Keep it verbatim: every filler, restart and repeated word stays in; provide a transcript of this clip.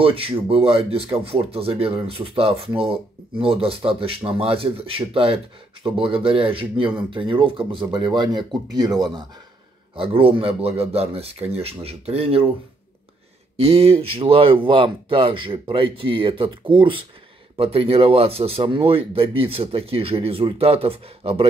Ночью бывает дискомфорт тазобедренных суставов, но, но достаточно мазит. Считает, что благодаря ежедневным тренировкам заболевание купировано. Огромная благодарность, конечно же, тренеру. И желаю вам также пройти этот курс, потренироваться со мной, добиться таких же результатов.